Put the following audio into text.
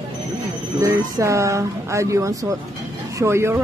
There's do you want shoyu?